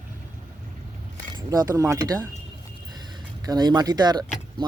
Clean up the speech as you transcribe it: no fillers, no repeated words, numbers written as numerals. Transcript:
পুরাতন মাটিটা, কারণ এই মাটিতে আর।